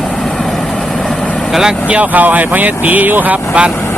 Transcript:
กำลังเกี่ยวเขาให้พญตีอยู่ครับบ้าน